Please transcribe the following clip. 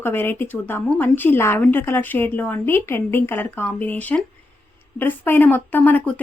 ఒక వెరైటీ చూద్దాము. మంచి లావెండర్ కలర్ షేడ్లో అండి, trending colour combination. Dress పైన మొత్తం మనకు.